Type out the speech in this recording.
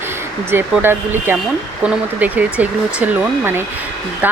যে প্রোডাক্টগুলি কেমন। কোনো মতে দেখে দিচ্ছি, এগুলো হচ্ছে লোন, মানে।